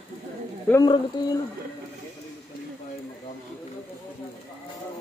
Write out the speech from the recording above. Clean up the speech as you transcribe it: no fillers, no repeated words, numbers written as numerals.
Alam mo ito ilog.